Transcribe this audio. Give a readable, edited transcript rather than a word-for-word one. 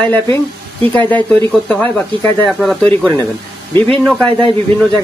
Lapping কি কায়দায় তৈরি করতে হয় বা কি কায়দায় আপনারা তৈরি করে নেবেন। বিভিন্ন কায়দায় বিভিন্ন জায়গায়।